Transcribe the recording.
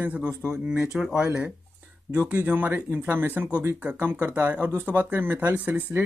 दोस्तों natural oil है जो कि जो हमारे इन्फ्लामेशन को भी कम करता है। और दोस्तों बात करें मिथाइल सेलिसिलेट।